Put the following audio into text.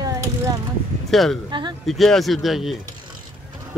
Ayudamos. ¿Cierto? Ajá. ¿Y qué hace usted aquí?